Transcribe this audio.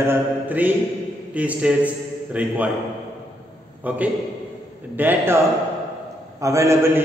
There are three T states required. Okay, data available.